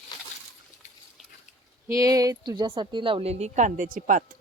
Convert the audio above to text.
हे तुझ्यासाठी लावलेली कांद्याची पात.